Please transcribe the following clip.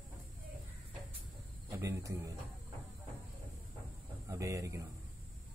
அப்படியே நிறுத்துங்க, அப்படியே இறக்கணும்.